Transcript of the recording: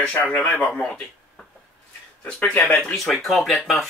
Le chargement va remonter. Ça se peut que la batterie soit complètement